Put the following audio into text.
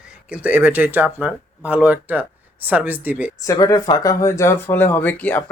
কিন্তু এই ব্যাটারিটা আপনার ভালো একটা সার্ভিস দিবে। সেপারেটর ফাঁকা হয়ে যাওয়ার ফলে হবে কি, আপনার।